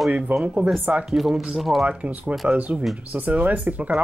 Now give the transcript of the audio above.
E vamos conversar aqui, vamos desenrolar aqui nos comentários do vídeo. Se você não é inscrito no canal,